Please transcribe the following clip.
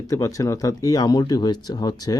দেখতে পাচ্ছেন, অর্থাৎ এই আমলটি হচ্ছে।